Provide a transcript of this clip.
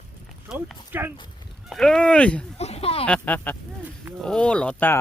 Ub, los tag.